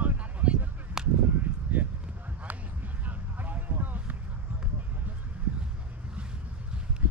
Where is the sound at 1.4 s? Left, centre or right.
Right.